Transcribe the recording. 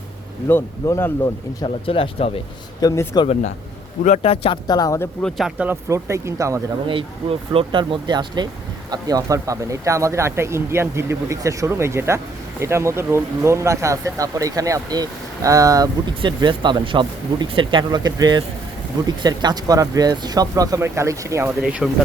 Loan, loan আর loan, ইনশাল্লাহ চলে আসতে হবে, কেউ মিস করবেন না। পুরোটা চারতলা, আমাদের পুরো চারতলা ফ্লোরটাই কিন্তু আমাদের, এবং এই পুরো ফ্লোরটার মধ্যে আসলে আপনি অফার পাবেন। এটা আমাদের একটা ইন্ডিয়ান দিল্লি বুটিক্সের শোরুম, এই যেটা, এটার মধ্যে লোন রাখা আছে। তারপর এখানে আপনি বুটিক্সের ড্রেস পাবেন, সব বুটিক্সের ক্যাটালগের ড্রেস, বুটিক্সের কাজ করা ড্রেস, সব রকমের কালেকশনই আমাদের এই শোরুমটা।